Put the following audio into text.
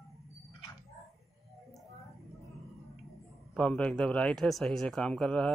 Pump एकदम right है, सही से काम कर रहा है।